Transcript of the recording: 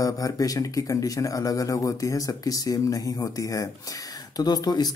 हर patient की condition अलग अलग होती है, सबकी सेम नहीं होती है। तो दोस्तों इस